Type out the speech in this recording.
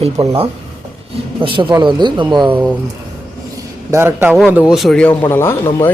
Fill பண்ணலாம். First of all வந்து நம்ம டேரெக்டாகவும் அந்த ஓஸ் வழியாகவும் பண்ணலாம். நம்ம.